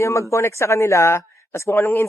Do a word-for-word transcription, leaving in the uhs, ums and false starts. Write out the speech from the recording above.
Yung mag-connect sa kanila, tapos kung anong.